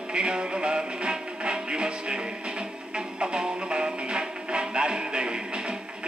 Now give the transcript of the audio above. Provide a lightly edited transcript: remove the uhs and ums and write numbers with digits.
King of the mountain, you must stay up on the mountain, night and day.